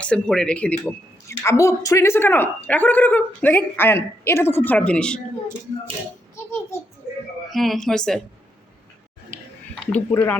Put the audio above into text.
বক্সে ভরে রেখে দিব। আব্বু, ছুরি নিছো কেন? রাখো রাখো রাখো। দেখে আয়ান, এটা তো খুব খারাপ জিনিস। হয়েছে। দুপুরে।